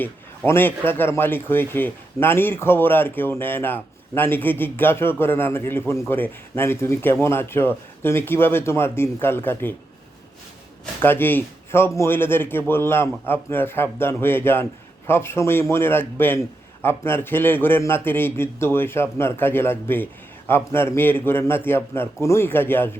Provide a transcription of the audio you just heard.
অনেক টাকার মালিক হয়েছে, নানির খবর আর কেউ নেয় না, নানিকে জিজ্ঞাসাও করে না, টেলিফোন করে, নানি তুমি কেমন আছো, তুমি কিভাবে তোমার দিনকাল কাটে। কাজেই সব মহিলাদেরকে বললাম, আপনারা সাবধান হয়ে যান। সবসময় মনে রাখবেন, আপনার ছেলের ঘরের নাতির এই বৃদ্ধ বয়সে আপনার কাজে লাগবে, আপনার মেয়ের ঘরের নাতি আপনার কোনোই কাজে আসবে।